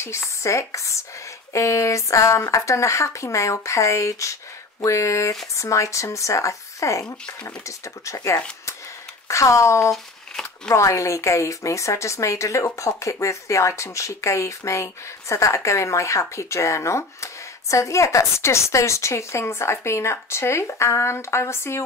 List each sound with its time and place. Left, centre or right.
0.0 s a woman's voice: left